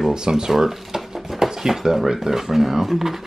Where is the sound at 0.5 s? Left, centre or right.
Centre.